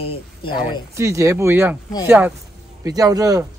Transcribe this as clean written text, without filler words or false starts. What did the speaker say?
条的。季节不一样，夏比较热。